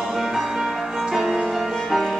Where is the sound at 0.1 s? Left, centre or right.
Centre.